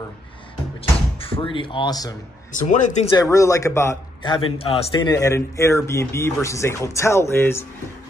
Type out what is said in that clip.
Which is pretty awesome. So one of the things I really like about having staying at an Airbnb versus a hotel is